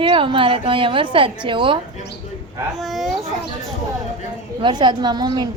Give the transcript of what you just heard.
અમારે તો અહીંયા વરસાદ છે હો. વરસાદમાં મમ્મી.